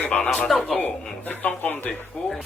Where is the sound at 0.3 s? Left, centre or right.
Centre.